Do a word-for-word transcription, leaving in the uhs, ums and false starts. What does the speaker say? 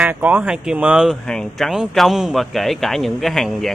Có hai kim mơ, hàng trắng trong và kể cả những cái hàng dạng.